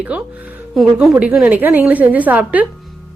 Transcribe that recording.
உங்களுக்கும் பிடிக்கும்னு நினைக்கிறேன். நீங்களும் செஞ்சு சாப்பிட்டு.